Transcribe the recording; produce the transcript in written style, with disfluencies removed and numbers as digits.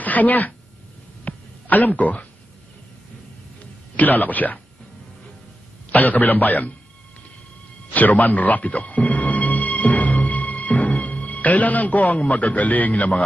Sa kanya. Alam ko. Kilala ko siya. Taga kabilang bayan. Si Roman Rapido. Kailangan ko ang magagaling na mga